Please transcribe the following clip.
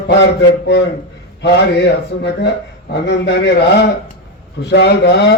फार दडपण, फार हे असू नका. आनंदाने राहा, खुशाल राहा.